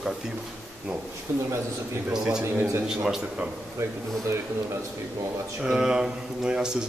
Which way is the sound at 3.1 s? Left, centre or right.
Centre.